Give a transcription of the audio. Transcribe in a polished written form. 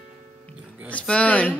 Spoon.